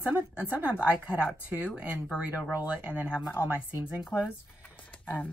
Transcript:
And sometimes I cut out two and burrito roll it and then have all my seams enclosed.